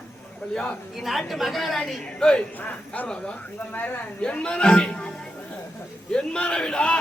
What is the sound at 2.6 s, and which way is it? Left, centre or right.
A man's voice, left.